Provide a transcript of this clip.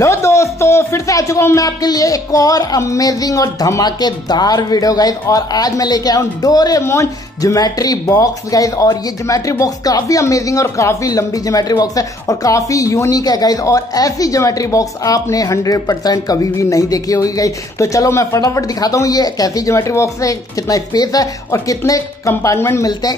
Hello दोस्तों, फिर से आ चुका हूं मैं आपके लिए एक और अमेजिंग और धमाकेदार वीडियो गाइस। और आज मैं लेके आया हूं Doraemon geometry box guys. और ये ज्योमेट्री बॉक्स काफी अमेजिंग और काफी लंबी ज्योमेट्री बॉक्स है और काफी यूनिक है गाइस। और ऐसी ज्योमेट्री बॉक्स आपने 100% कभी भी नहीं देखी होगी गाइस। तो चलो मैं फटाफट दिखाता हूँ ये कैसी ज्योमेट्री बॉक्स है, कितना स्पेस है और कितने कंपार्टमेंट मिलते हैं।